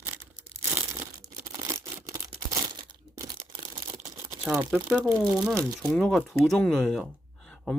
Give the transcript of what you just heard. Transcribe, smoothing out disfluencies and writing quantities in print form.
자, 빼빼로는 종류가 두 종류예요.